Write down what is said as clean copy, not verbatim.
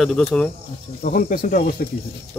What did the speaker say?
দুটোর সময়। আচ্ছা, তখন পেশেন্টের অবস্থা কী ছিল?